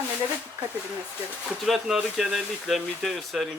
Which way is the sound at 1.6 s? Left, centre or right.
Centre.